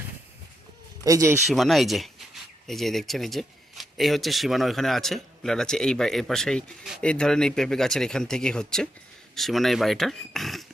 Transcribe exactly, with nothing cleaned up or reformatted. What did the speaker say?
এই যে এই সীমানা, এই যে এই যে দেখছেন, এই যে এই হচ্ছে সীমানা, ওইখানে আছে পিলার আছে। এই এই পাশেই এই ধরেন এই পেঁপে গাছের এখান থেকেই হচ্ছে সীমানা এই বাড়িটার।